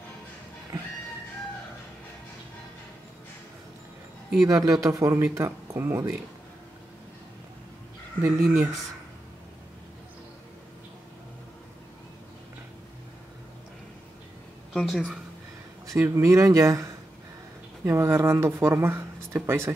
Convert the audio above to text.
Y darle otra formita como de líneas. Entonces, si miran, ya va agarrando forma este paisaje.